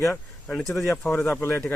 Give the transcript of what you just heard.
घ्या आणि निश्चितच या फवाऱ्याचा आपल्याला या ठिकाणी.